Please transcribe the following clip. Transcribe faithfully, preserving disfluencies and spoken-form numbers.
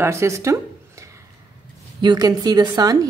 System. You can see the sun.